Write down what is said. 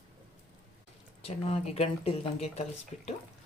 ಚೆನ್ನಾಗಿ ಗಂಟಿಲ್ದಂಗೆ ಕಲಿಸ್ಬಿಟ್ಟು.